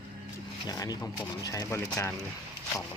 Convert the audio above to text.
อย่างอันนี้ของผมใช้บริการของ